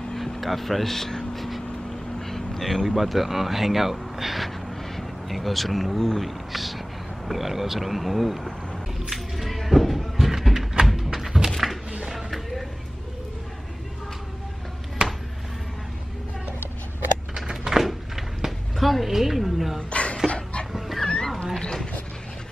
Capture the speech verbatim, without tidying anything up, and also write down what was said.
Got fresh, and we about to uh, hang out and go to the movies. We gotta go to the movies. Come in.